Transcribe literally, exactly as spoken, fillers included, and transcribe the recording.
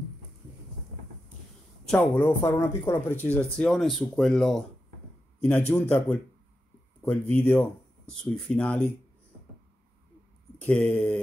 Ciao, volevo fare una piccola precisazione su quello, in aggiunta a quel, quel video sui finali che